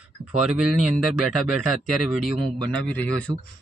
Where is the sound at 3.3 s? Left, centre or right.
Centre.